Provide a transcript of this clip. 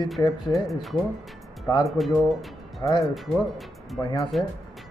Tape से इसको तार को जो है उसको बढ़िया से।